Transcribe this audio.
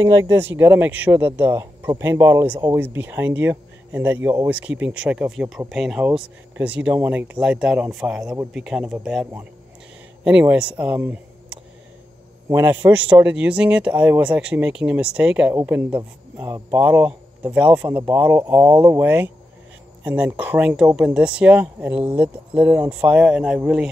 Like this, you got to make sure that the propane bottle is always behind you and that you're always keeping track of your propane hose, because you don't want to light that on fire. That would be kind of a bad one. Anyways, when I first started using it, I was actually making a mistake. I opened the bottle, the valve on the bottle all the way, and then cranked open this here and lit it on fire, and I really